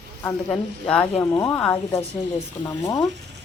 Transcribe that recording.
అందుకని ఆగాము. ఆగి దర్శనం చేసుకున్నాము.